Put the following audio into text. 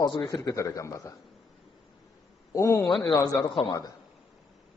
Og'ziga kirib ketar ekan baqa. Umuman ilojlari qolmadi.